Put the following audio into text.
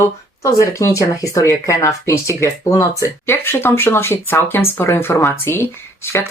To zerknijcie na historię Kena w Pięści Gwiazd Północy. Pierwszy tom przynosi całkiem sporo informacji. Świat